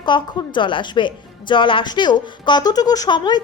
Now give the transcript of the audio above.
কখন জল আসবে, জল আসলেও কতটুকু সময়।